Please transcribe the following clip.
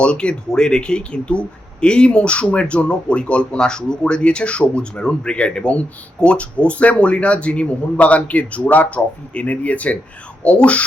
দলকে ধরে রেখেই কিন্তু এই মরশুমের জন্য পরিকল্পনা শুরু করে দিয়েছে সবুজ মেরুন ব্রিগেড। এবং কোচ হোসে মলিনা, যিনি মোহনবাগানকে জোড়া ট্রফি এনে দিয়েছেন, অবশ্যই।